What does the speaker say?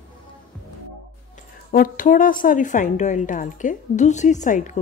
और थोड़ा सा रिफाइंड ऑयल डाल के दूसरी साइड को।